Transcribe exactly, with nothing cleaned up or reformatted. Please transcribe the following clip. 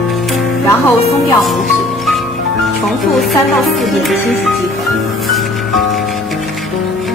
然后松掉拇指，重复三到四遍清洗即可。